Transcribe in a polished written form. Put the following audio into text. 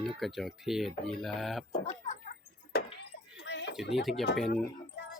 นกกระจอกเทศยีราฟ จุดนี้ถึงจะเป็น